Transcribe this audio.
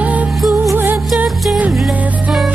Goût de tes lèvres.